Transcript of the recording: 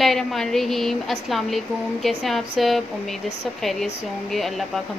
बिस्मिल्लाहिर्रहमानिर्रहीम। अस्सलाम वालेकुम। कैसे हैं आप सब? उम्मीद है सब खैरियत से होंगे। अल्लाह पाक हम।